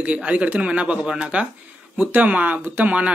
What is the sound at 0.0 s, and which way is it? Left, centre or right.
Speech, right.